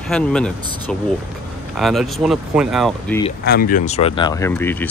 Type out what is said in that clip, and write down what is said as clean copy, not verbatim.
10 minutes to walk. And I just want to point out the ambience right now here in BGC.